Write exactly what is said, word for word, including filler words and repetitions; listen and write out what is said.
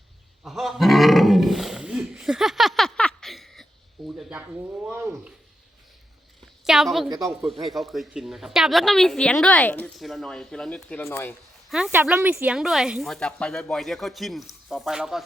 อ๋อ ปูจะจับงวง จับ ต้องจะต้องฝึกให้เขาเคยชินนะครับ จับแล้วก็มีเสียงด้วย ทีละนิดทีละหน่อยทีละนิดทีละหน่อย ฮะ จับแล้วมีเสียงด้วย พอจับไปบ่อยๆเดี๋ยวเขาชิน ต่อไปเราก็